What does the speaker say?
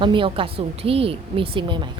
มันมีโอกาสสูงที่มีสิ่งใหม่ๆ